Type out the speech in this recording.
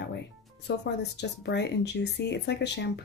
That way. So far, this is just bright and juicy. It's like a shampoo.